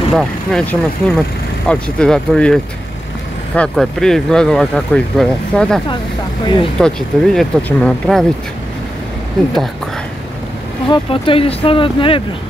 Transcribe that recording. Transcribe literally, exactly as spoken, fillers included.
Da, nećemo snimat, ali ćete zato vidjeti kako je prije izgledalo, kako izgleda sada. Sada, tako je. I to ćete vidjeti, to ćemo napraviti. I tako. Oho, pa to ide sladoled na rebro.